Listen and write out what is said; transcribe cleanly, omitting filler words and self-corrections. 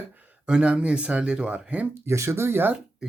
Önemli eserleri var. Hem yaşadığı yer